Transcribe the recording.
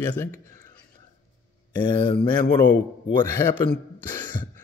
I think. And man, what happened?